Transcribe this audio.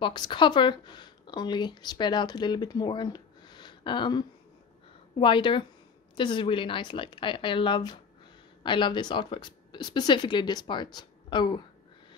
Box cover, only spread out a little bit more and wider. This is really nice. Like I love this artwork, specifically this part. Oh.